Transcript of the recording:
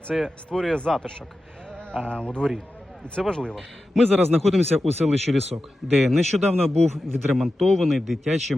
Це створює затишок у дворі. І це важливо. Ми зараз знаходимося у селищі Лісок, де нещодавно був відремонтований дитячий